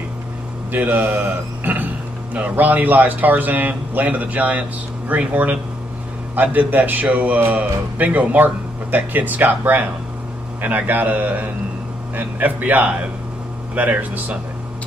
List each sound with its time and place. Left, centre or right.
0.7 s a man's voice: right
1.2 s a sound: right
2.3 s speech: right
10.9 s speech: right